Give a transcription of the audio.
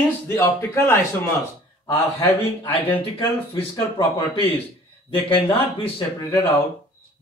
Since the optical isomers are having identical physical properties, they cannot be separated out.